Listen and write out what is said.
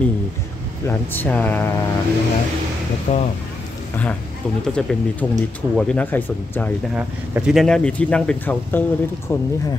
มี ร้านชานะฮะแล้วก็ ตรงนี้ก็จะเป็นมีทัวร์ด้วยนะใครสนใจนะฮะแต่ที่แน่ๆมีที่นั่งเป็นเคาน์เตอร์ด้วยทุกคนนี่ฮะ